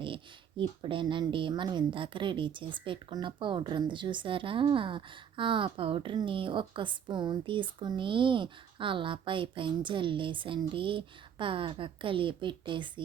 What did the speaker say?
ఇప్పుడేనండి మనం ఇందాక రెడీ చేసి పెట్టుకున్న పౌడర్ ఉంది చూసారా, ఆ పౌడర్ని ఒక్క స్పూన్ తీసుకుని అలా పై పైన జల్లేసండి. బాగా కలిపి పెట్టేసి.